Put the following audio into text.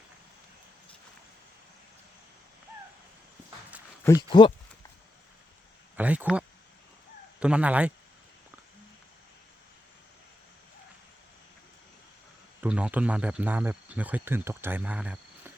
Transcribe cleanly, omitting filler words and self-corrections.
เฮ้ยขั้ว อะไรขั้ว ต้นมันอะไร ดูน้องต้นมันแบบหน้าแบบไม่ค่อยตื่นตกใจมากนะครับ